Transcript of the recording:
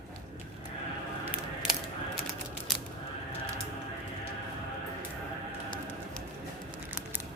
(no speech)